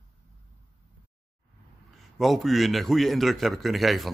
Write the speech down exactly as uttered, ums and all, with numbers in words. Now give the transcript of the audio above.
We hopen u een goede indruk te hebben kunnen geven van.